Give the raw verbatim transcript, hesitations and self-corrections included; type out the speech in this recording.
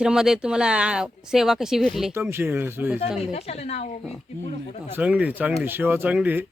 आश्रमामध्ये तुम्हाला सेवा कशी भेटली? उत्तम शे- सोय. उत्तम भेटली. चांगली चांगली सेवा चांगली.